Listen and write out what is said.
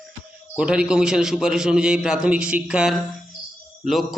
কোঠারি কমিশনের সুপারিশ অনুযায়ী প্রাথমিক শিক্ষার লক্ষ্য।